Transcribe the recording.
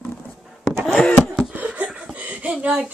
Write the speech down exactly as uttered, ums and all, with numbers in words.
And knocked.